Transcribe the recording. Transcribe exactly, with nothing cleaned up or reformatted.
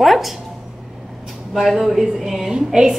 What? Milo is in A.